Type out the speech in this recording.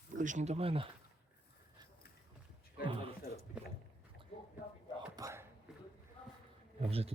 Ближній до мене. Опа. Я вже тут.